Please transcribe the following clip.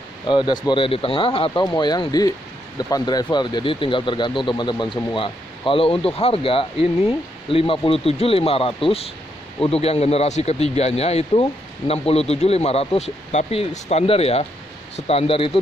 dashboardnya di tengah atau mau yang di depan driver. Jadi tinggal tergantung teman-teman semua. Kalau untuk harga ini 57.500, untuk yang generasi ketiganya itu 67.500, tapi standar ya. Standar itu.